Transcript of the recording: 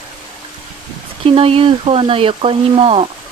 月の UFO の横にも。